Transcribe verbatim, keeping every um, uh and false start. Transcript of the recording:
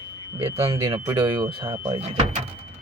બે ત્રણ દીનો પડ્યો એવો સાપ આવી દીધો.